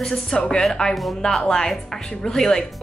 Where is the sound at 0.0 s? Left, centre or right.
Centre.